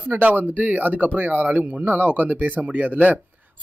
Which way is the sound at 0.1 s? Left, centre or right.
Right.